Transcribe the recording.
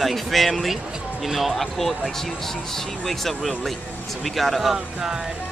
Like family, you know, I call like she wakes up real late, so we got her up. Oh God.